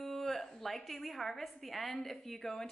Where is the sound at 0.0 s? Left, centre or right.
Centre.